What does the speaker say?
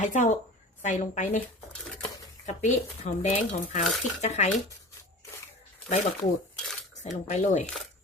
เจ้า ใส่ลงไปนี่ กะปิ หอมแดง หอมขาว พริก จะไคร้ ใบมะกรูด ใส่ลงไปเลย